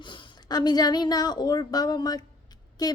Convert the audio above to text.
আমি জানি না ওর বাবা মাকে।